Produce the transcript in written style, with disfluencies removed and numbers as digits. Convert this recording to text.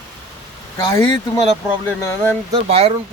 काही तुम्हाला प्रॉब्लेम येणार नाही. आणि जर बाहेरून.